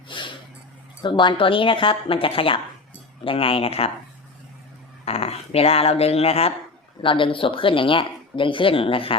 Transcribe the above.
ลูกบอลตัวนี้นะครับ มันจะขยับยังไงนะครับ เวลาเราดึงนะครับ เราดึงสูบขึ้นอย่างเงี้ย ดึงขึ้นนะครับ